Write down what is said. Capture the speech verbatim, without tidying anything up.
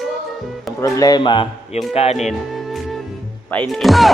Ang problema, yung kanin, pain-in.